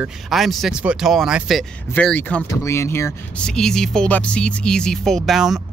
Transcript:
I'm 6 foot tall and I fit very comfortably in here. Easy fold up seats, easy fold down.